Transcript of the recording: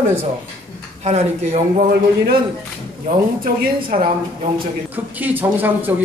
하면서 하나님께 영광을 돌리는 영적인 사람, 영적인 극히 정상적인.